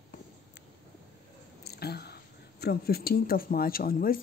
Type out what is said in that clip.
From 15th of March onwards,